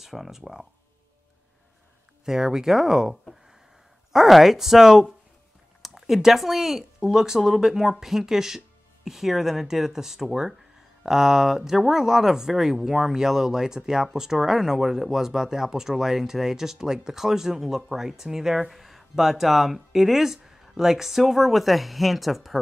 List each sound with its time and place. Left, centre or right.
0.0 s speech: centre
2.2 s speech: centre
4.1 s speech: centre